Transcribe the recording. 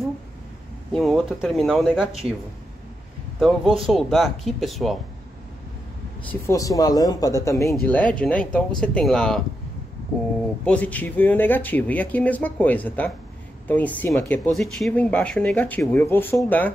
E um outro terminal negativo. Então eu vou soldar aqui, pessoal. Se fosse uma lâmpada também de LED, né? Então você tem lá o positivo e o negativo. E aqui a mesma coisa, tá? Então em cima aqui é positivo, embaixo negativo. Eu vou soldar.